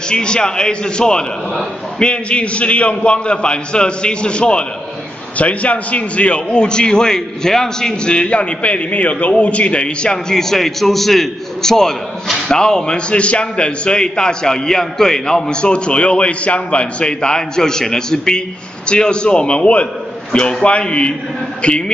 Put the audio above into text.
虚像 A 是错的，面镜是利用光的反射 C 是错的。成像性质有物距会，成像性质要你背里面有个物距等于像距，所以猪是错的。然后我们是相等，所以大小一样对。然后我们说左右会相反，所以答案就选的是 B。这就是我们问有关于平面。